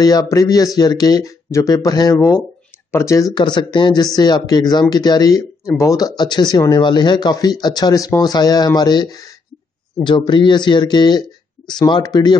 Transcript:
या previous year के जो पेपर हैं वो परचेज कर सकते हैं, जिससे आपके एग्ज़ाम की तैयारी बहुत अच्छे से होने वाली है। काफ़ी अच्छा रिस्पांस आया है हमारे जो प्रीवियस ईयर के स्मार्ट PDF।